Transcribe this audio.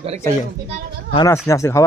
सही है। हाँ ना, हवा।